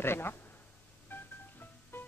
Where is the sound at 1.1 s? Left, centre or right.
Left.